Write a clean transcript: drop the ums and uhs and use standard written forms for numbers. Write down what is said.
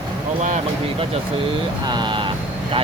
เพราะว่าบางทีก็จะซื้อ